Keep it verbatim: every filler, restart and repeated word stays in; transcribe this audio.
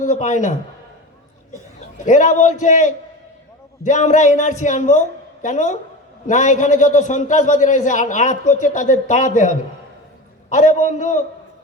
পায় না। এরা বলছে যে আমরা এনআরসি আনবো। কেন না এখানে যত সন্ত্রাসবাদীরা এসে আ- আড়াত করছে, তাদের তাড়াতে হবে। আরে বন্ধু।